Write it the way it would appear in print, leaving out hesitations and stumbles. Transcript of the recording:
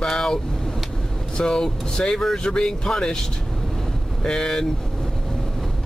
About. So savers are being punished, and